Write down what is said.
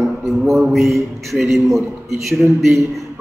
the one-way trading mode. It shouldn't be.